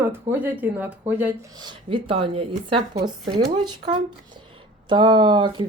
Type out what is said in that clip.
Надходять і надходять вітання. І це посилочка. Так,